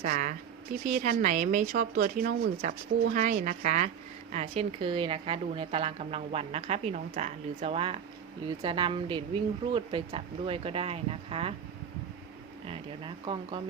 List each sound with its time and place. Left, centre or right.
0.0 s a woman's voice: right
12.6 s speech: centre